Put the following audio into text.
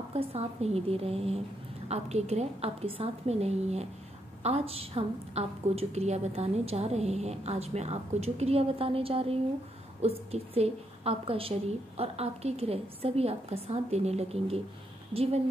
आपका साथ नहीं दे रहे हैं, आपके ग्रह आपके साथ में नहीं है। आज हम आपको जो क्रिया बताने जा रहे हैं, आज मैं आपको जो क्रिया बताने जा रही हूँ उससे आपका शरीर और आपके ग्रह सभी आपका साथ देने लगेंगे। जीवन।